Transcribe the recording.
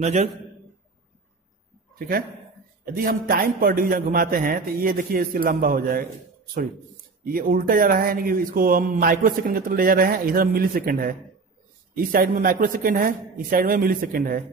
नजर, ठीक है। यदि हम टाइम पर डिवीजन घुमाते हैं तो ये देखिए इससे लंबा हो जाएगा, सॉरी ये उल्टा जा रहा है, यानी कि इसको हम माइक्रो सेकंड की तरफ ले जा रहे हैं, इधर मिली सेकंड है, इस साइड में माइक्रो सेकंड है, इस साइड में मिली सेकंड है।